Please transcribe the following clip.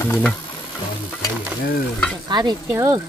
Gì nữa? Cá thì tiêu.